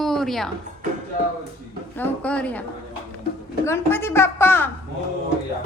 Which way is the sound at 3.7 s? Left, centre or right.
Centre.